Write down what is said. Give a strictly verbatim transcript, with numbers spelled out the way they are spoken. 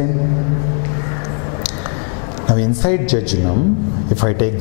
Now inside jejunum, if I take